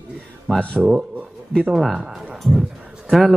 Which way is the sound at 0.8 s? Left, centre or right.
Centre.